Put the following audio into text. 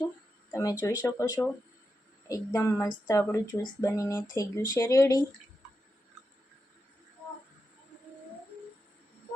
તમે જોઈ શકો છો, એકદમ મસ્ત આપણું જ્યુસ બનીને થઈ ગયું છે રેડી.